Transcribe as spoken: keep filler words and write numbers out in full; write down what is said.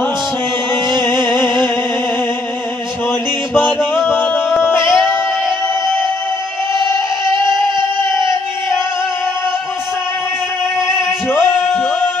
हुसैन झोली भरो। जो।